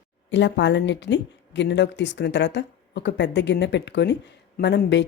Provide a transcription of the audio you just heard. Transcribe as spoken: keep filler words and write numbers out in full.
ఇలా పాలన్నిటిని గిన్నెలోకి తీసుకున్న తర్వాత ఒక పెద్ద గిన్నె పెట్టుకొని మనం బేక్.